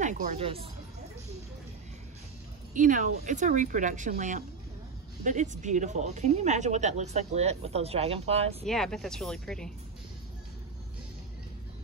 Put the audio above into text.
That gorgeous? You know, it's a reproduction lamp, but it's beautiful. Can you imagine what that looks like lit with those dragonflies? Yeah, I bet that's really pretty.